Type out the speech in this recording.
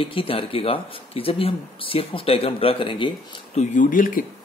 एक ही ध्यान रखिएगा कि जब भी हम shear force diagram draw करेंगे तो यूडीएल के